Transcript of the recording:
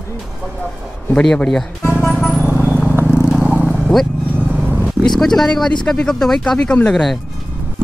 बढ़िया बढ़िया। वो इसको चलाने के बाद इसका पिकअप तो भाई काफ़ी कम लग रहा है।